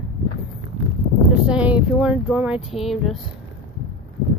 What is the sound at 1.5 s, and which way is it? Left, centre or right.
Speech, centre.